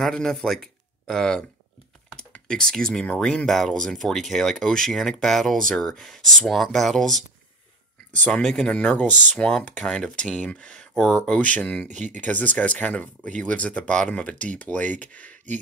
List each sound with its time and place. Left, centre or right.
0.0 s a man's voice: centre
2.4 s speech: centre
3.5 s speech: centre
8.3 s speech: centre
8.6 s speech: left